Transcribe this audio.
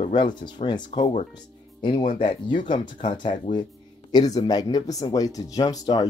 Relatives, friends, co-workers, anyone that you come into contact with. It is a magnificent way to jumpstart